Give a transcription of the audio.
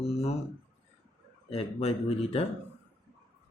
1/2 litre.